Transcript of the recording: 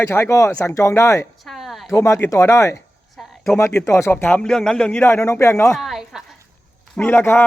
ใช้ก็สั่งจองได้ ใช่ โทรมาติดต่อได้ ใช่ โทรมาติดต่อสอบถามเรื่องนั้นเรื่องนี้ได้นะน้องแป้งเนาะ ใช่ค่ะ มีราคา